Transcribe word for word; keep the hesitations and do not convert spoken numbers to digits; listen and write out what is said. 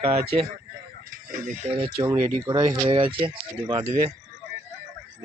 আছে। এই দেখতে পাচ্ছ, চোঙ রেডি করাই হয়ে গেছে, শুধু বাঁধবে।